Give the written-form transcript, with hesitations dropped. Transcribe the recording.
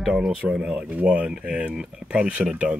McDonald's run at like 1, and I probably shouldn't have done